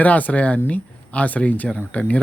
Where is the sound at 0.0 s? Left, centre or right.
Left.